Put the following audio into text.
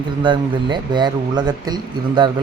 இருந்தாங்க இல்லை, வேறு உலகத்தில் இருந்தார்கள்.